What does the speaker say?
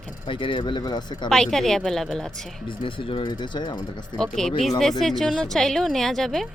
পাইকারি অ্যাভেলেবেল আছে, কারো পাইকারি অ্যাভেলেবেল আছে। বিজনেসের জন্য নিতে চাই আমাদের কাছ থেকে। ওকে, বিজনেসের জন্য চাইলেও নেওয়া যাবে।